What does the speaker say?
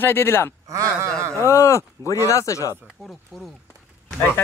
দিয়ে দিলাম। ও গড়িয়ে যাচ্ছে সব। পড়ুক পড়ুক।